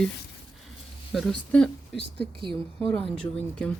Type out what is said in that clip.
Росте ось таким оранжевеньким.